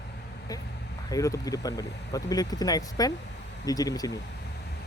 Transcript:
Hero tu pergi depan balik. Lepas tu bila kita nak expand, dia jadi macam ni.